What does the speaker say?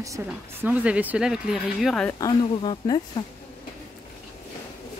Ceux-là. Sinon, vous avez ceux-là avec les rayures à 1,29 €.